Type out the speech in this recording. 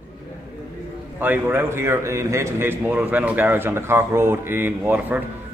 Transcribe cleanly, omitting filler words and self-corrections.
Hi, we're out here in H&H Motors Renault Garage on the Cork Road in Waterford.